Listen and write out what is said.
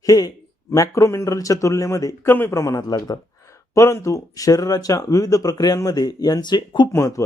हे मॅक्रो मिनरलच्या तुलनेमध्ये कमी प्रमाणात लागतात, परंतु शरीराच्या विविध प्रक्रियांमध्ये यांचे खूप महत्त्व.